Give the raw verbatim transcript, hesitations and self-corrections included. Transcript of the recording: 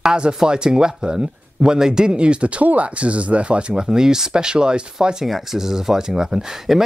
as a fighting weapon. When they didn't use the tall axes as their fighting weapon, they used specialised fighting axes as a fighting weapon. It